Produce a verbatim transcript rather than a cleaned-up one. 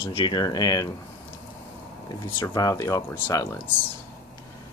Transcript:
Junior, and if you survive the awkward silence.